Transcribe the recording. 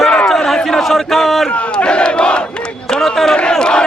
স্বৈরাচার হাসিনা সরকার জনতার।